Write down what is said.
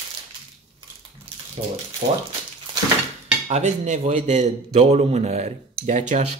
Să o scot. Aveți nevoie de două lumânări de aceeași